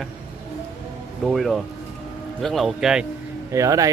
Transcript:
Đuôi rồi rất là ok. Thì ở đây.